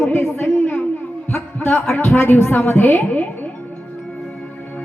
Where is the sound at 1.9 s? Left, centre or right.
Left.